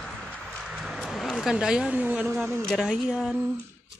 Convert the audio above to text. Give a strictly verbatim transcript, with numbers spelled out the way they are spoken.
Diba, ang ganda yan, yung ano namin, garahian.